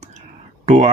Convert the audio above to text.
To.